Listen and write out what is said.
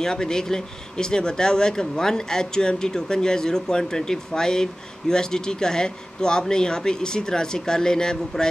यहाँ पे देख लें, इसने बताया हुआ है कि 1 HOMT token जो है 0.25 USDT का है। तो आपने यहाँ पे इसी तरह से कर लेना है वो प्राइस।